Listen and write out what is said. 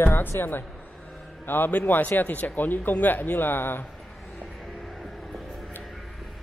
Accent này. Bên ngoài xe thì sẽ có những công nghệ như là.